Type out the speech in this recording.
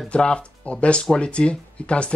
Draft or best quality. You can